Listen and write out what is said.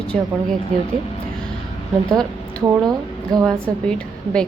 जी आपण घेतली होती. नंतर थोडं गव्हाचं पीठ.